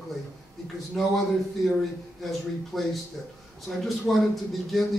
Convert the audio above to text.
Because no other theory has replaced it. So I just wanted to begin the